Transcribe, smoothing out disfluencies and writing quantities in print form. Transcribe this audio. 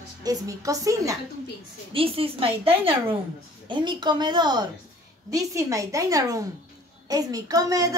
Es mi cocina. This is my dining room. Es mi comedor. This is my dining room. Es mi comedor.